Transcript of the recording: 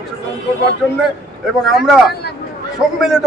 অংশগ্রহণ করবার জন্য এবং আমরা সম্মিলিত।